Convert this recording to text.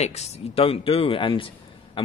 You don't do, and